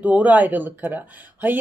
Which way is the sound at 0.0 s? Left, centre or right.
Right.